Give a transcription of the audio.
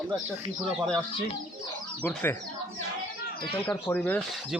আমরা একটা ত্রিপুরা পাড়ে আসছি ঘুরতে। এখানকার পরিবেশ।